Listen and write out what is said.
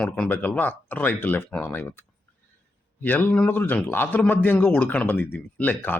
ನೋಡ್ಕೊಳ್ಬೇಕಲ್ವಾ? Right left ನೋಡೋಣ ಇವತ್ತು. ಎಲ್ಲಿ ನೋಡಿದ್ರು ಜಂಗಲ್, ಅದ್ರ ಮಧ್ಯೆ ಹಂಗೆ ಹುಡ್ಕೊಂಡು ಬಂದಿದ್ದೀನಿ ಲೆಕ್ಕ.